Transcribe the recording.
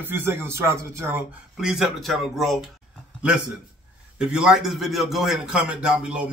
A few seconds to subscribe to the channel. Please help the channel grow. Listen, if you like this video, go ahead and comment down below.